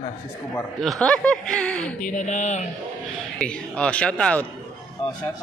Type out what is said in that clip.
Na, si Escobar. Kunti na lang. Oh, shout out. Oh, shout.